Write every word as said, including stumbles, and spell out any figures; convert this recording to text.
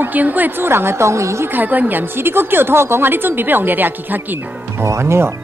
经过主人的同意去开馆验尸，你阁叫土公啊？你准备欲用掠掠去较紧？哦，按呢哦。